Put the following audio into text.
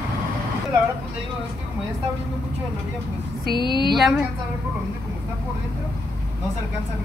La verdad, pues le digo, es que como ya está abriendo mucho de la orilla, pues no se Sí, ya me alcanza a ver por lo mismo como está por dentro, no se alcanza a ver.